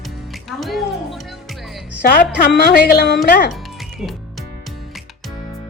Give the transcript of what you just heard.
সব ঠাম্মা হয়ে গেলাম আমরা।